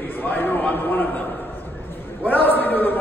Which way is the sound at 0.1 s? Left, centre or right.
Left.